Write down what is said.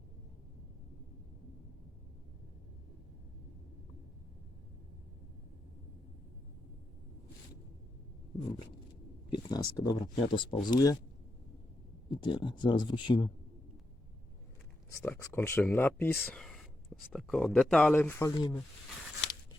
Dobra, 15, dobra, ja to spauzuję i tyle, zaraz wrócimy. Tak, skończyłem napis. Tak o, detalem palimy.